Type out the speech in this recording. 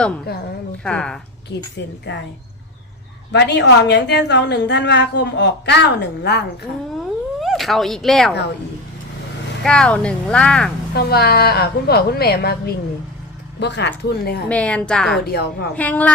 ม ก็ ค่ะ ขีดเส้นกายบัดนี้ออกอย่างเช่น21 ธันวาคมออก91ล่างค่ะ เข้าอีกแล้ว เข้าอีก 91ล่าง คำว่าคุณพ่อคุณแม่มักวิ่งนี่บ่ขาดทุนเลยค่ะ แมนจ้ะ ตัวเดียวพอ แห้ง